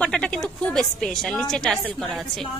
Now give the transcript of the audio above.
দুপাট্টাটা কিন্তু খুব স্পেশাল, নিচে টার্সেল করা আছে।